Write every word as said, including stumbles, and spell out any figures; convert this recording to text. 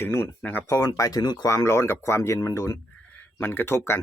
ถึงนู่นนะครับเพราะมันไปถึงนู่นความร้อนกับความเย็นมันโดน มันกระทบกัน